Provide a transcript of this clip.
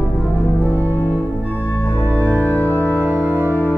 (no speech)